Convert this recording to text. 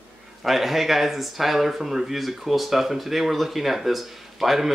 Alright, hey guys, it's Tyler from Reviews of Cool Stuff, and today we're looking at this vitamin